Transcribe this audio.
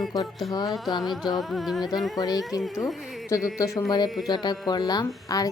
করতে হয়। তো আমি জব নিবেদন করে কিন্তু চতুর্থ সোমবারে পূজাটা করলাম। আর।